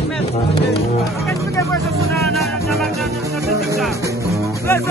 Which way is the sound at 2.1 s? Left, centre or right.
Centre.